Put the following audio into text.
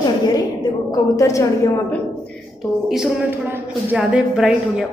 चढ़ गया रे, देखो कबूतर चढ़ गया वहाँ पे। तो इस रूम में थोड़ा कुछ ज़्यादा ब्राइट हो गया।